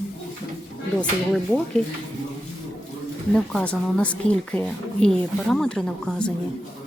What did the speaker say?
Досить глибокий. Не вказано, наскільки, і параметри не вказані.